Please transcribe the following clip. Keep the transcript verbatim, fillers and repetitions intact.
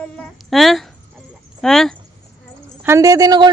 ಹಾಂ ಹಾಂ, ಹಂದಿ ದಿನಗಳು.